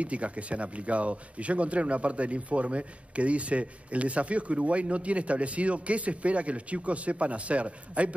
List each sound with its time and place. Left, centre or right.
0.0 s speech: right